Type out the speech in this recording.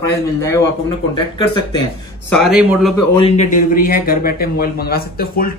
Price मिल जाएगा, वो आप अपने कॉन्टेक्ट कर सकते हैं। सारे मॉडलों पे all India delivery है, घर बैठे मोबाइल मंगा सकते हो। फुल।